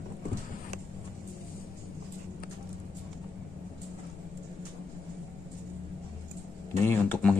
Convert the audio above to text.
Ini untuk